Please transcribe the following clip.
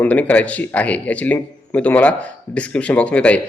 नोंदणी करायची आहे. याची लिंक मी तुम्हाला डिस्क्रिप्शन बॉक्समध्ये आहे.